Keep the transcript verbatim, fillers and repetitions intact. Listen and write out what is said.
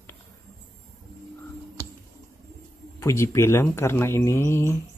Fujifilm karena ini.